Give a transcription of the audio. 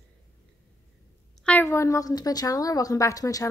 Hi everyone, welcome to my channel, or welcome back to my channel.